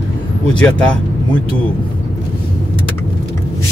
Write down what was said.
O dia tá muito